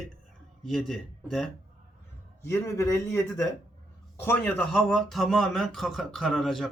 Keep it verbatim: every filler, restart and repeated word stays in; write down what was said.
yedide yirmi bir elli yedide Konya'da hava tamamen kararacak.